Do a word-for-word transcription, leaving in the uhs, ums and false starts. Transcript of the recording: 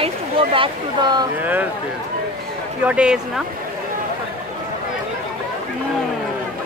Nice to go back to the Yes, yes. your days, na? Hmm.